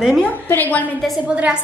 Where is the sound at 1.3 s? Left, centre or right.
Centre.